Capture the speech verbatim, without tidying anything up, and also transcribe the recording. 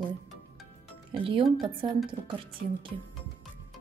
Льем по центру картинки.